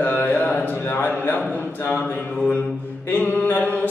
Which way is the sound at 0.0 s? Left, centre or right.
Left.